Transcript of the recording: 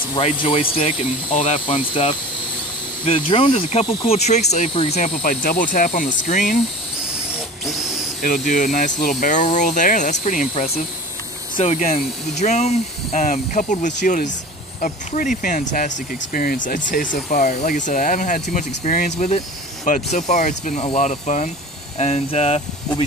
Right joystick and all that fun stuff. The drone does a couple cool tricks. Like, for example, if I double tap on the screen, it'll do a nice little barrel roll there. That's pretty impressive. So again, the drone coupled with Shield is a pretty fantastic experience, I'd say, so far. Like I said, I haven't had too much experience with it, but so far it's been a lot of fun. And we'll be